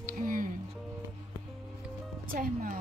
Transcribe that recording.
ចេះមក។